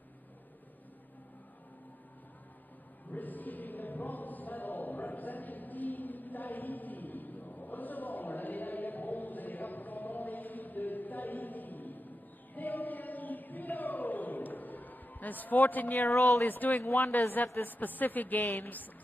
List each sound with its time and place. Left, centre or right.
3.1 s music: left
12.5 s chant: left
16.0 s speech: left
16.4 s a woman's voice: left
16.8 s a woman's voice: left
17.1 s a woman's voice: left